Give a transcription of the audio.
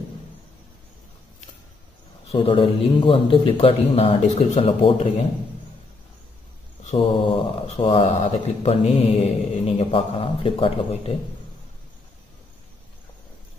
So இதோட link வந்து Flipkart link நான் டிஸ்கிரிப்ஷனில் போட்டிருக்கேன். ஸோ அதை கிளிக் பண்ணி நீங்கள் பார்க்கலாம் ஃப்ளிப்கார்ட்டில் போயிட்டு.